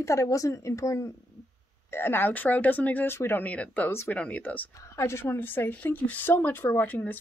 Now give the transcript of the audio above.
That it wasn't important. An outro doesn't exist. We don't need it. Those. We don't need those. I just wanted to say thank you so much for watching this.